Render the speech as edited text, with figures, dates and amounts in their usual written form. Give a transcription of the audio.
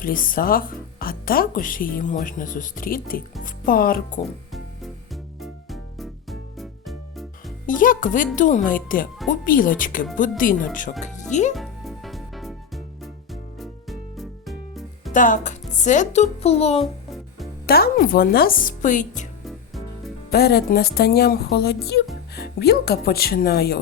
Лісах, а також її можна зустріти в парку. Як ви думаєте, у білочки будиночок є? Так, це дупло. Там вона спить. Перед настанням холодів білка починає.